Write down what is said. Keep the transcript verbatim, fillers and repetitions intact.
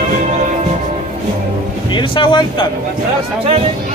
Irse aguantando. Aguantarse ustedes.